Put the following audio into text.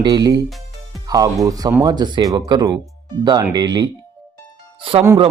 ದಾಂಡೇಲಿ ಹಾಗೂ ಸಮಾಜ ಸೇವಕರು, ದಾಂಡೇಲಿ. ಸಂಭ್ರಮ.